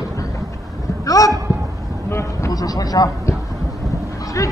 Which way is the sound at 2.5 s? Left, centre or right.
Left.